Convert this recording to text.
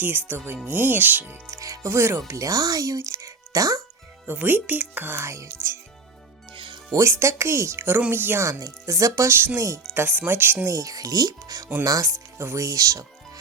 Тісто вимішують, виробляють та випікають. Ось такий рум'яний, запашний та смачний хліб у нас вийшов.